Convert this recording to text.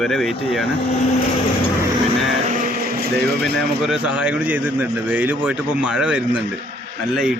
വരെ വെയിറ്റ് ചെയ്യാണ്. പിന്നെ ദൈവം പിന്നെ നമുക്കൊരു സഹായം കൂടി ചെയ്തിരുന്നുണ്ട്. വെയിൽ പോയിട്ട് ഇപ്പോൾ മഴ വരുന്നുണ്ട്. നല്ല.